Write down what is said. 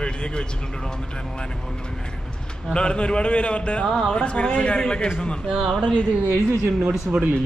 എഴുതിയൊക്കെ വെച്ചിട്ടുണ്ട് ഇവിടെ വന്നിട്ട് അതിനുള്ള അനുഭവങ്ങളും കാര്യങ്ങളും. ഇവിടെ വരുന്ന ഒരുപാട് പേര് അവരുടെ അവിടെ experience കാര്യങ്ങളൊക്കെ എഴുതുന്നുണ്ട്. അവിടെ ഒരു ഇത് എഴുതി വെച്ചിട്ടുണ്ട് നോട്ടീസ് ബോർഡിൽ.